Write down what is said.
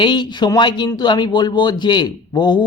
এই সময় কিন্তু আমি বলবো যে বহু